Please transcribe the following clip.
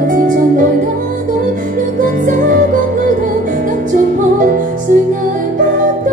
前場來打賭，若個走過路途得着破，誰捱不到？